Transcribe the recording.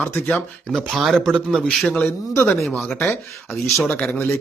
പ്രാർത്ഥിക്കാം. ഇന്ന് ഭാരപ്പെടുത്തുന്ന വിഷയങ്ങൾ എന്ത് തന്നെയുമാകട്ടെ, അത് ഈശോയുടെ കരങ്ങളിലേക്ക്.